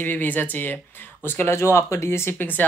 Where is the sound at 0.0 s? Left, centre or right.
Left.